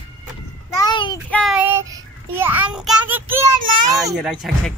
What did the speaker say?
Đây, rồi, ăn cái kia này. À, như đang sạch.